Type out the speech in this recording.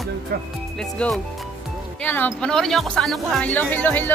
Let's go. Ayan o, panoorin niyo ako sa ano ko ha. Hello, hello, hello.